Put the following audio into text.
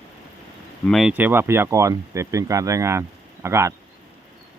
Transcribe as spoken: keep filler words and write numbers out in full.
ไม่ใช่ว่าพยากรณ์แต่เป็นการรายงานอากาศ